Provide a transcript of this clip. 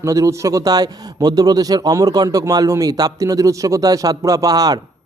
নদীর উৎস কোথায়? মধ্যপ্রদেশের অমরকণ্টক মালভূমি। তাপ্তি নদীর উৎস কোথায়? সাতপুরা পাহাড়।